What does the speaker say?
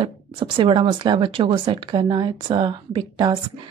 सबसे बड़ा मसला है बच्चों को सेट करना, it's a big task.